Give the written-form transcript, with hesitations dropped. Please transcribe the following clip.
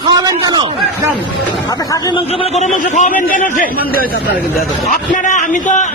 খাওয়াবেন কেন? আপনি খাসির মাংস বলে গরুর মাংস খাওয়াবেন কেন সে? আপনারা আমি তো।